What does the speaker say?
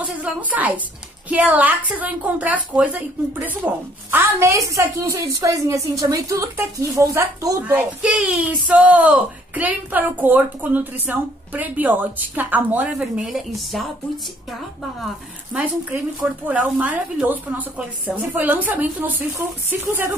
Vocês lá no site, que é lá que vocês vão encontrar as coisas e com preço bom. Amei esse saquinho cheio de coisinhas, assim, chamei tudo que tá aqui, vou usar tudo. Ai, que isso? Creme para o corpo com nutrição prebiótica, amora vermelha e jabuticaba. Mais um creme corporal maravilhoso para nossa coleção. Esse foi lançamento no Ciclo